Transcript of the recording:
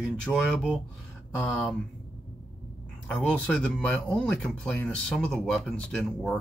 Enjoyable. I will say that my only complaint is some of the weapons didn't work.